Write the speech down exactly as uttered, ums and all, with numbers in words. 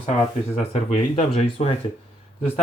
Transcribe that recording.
Sałatkę się zaserwuje. I dobrze, i słuchajcie, zostało.